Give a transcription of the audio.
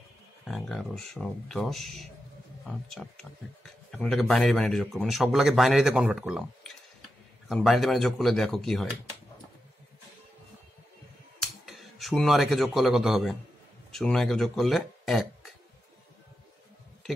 1110 আর 4টা 1। এখন এটাকে বাইনারি বাইনারি যোগ করবো, মানে সবগুলোকে বাইনারিতে কনভার্ট করলাম। এখন বাইনারিতে বাইনারি যোগ করলে দেখো কি হয়, 0 আর 1 যোগ করলে কত হবে, 0 1 যোগ করলে 1। ঠিক।